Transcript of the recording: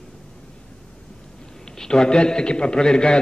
Что опять-таки опровергает.